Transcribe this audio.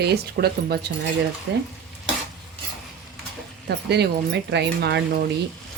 Taste ಕೂಡ ತುಂಬ ಚೆನ್ನಾಗಿರುತ್ತೆ. ತಪ್ಪದೆ ನೀವು ಒಮ್ಮೆ ಟ್ರೈ ಮಾಡಿ ನೋಡಿ.